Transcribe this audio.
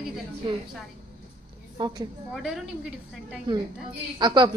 ಇದೆ ನೋಡಿ ಸಾರಿ. ಬಾರ್ಡರು ನಿಮಗೆ ಡಿಫ್ರೆಂಟ್ ಆಗಿರುತ್ತೆ. ಅಕ್ವಾ.